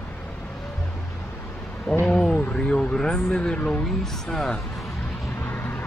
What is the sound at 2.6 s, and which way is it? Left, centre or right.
Speech, centre.